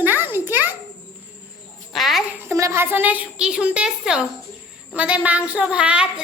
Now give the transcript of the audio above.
না নিচে। আর তোমরা ভাষণে কি শুনতে এসছো? তোমাদের মাংস ভাত।